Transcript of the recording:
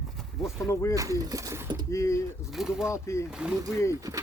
Восстановити і збудувати новий.